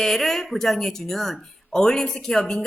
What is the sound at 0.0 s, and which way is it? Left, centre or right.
Speech, centre.